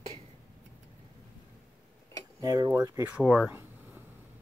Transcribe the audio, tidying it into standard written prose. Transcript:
Never worked before.